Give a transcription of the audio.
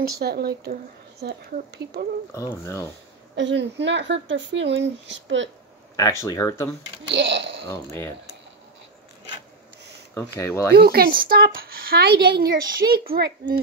That like that hurt people. Oh no. As in, not hurt their feelings, but actually hurt them? Yeah. Oh man. Okay, well, you can stop hiding your secret.